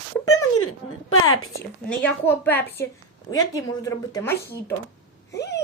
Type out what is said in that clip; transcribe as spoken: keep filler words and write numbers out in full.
Купи мені пепсі. Ніякого пепсі. Я тобі можу зробити мохіто.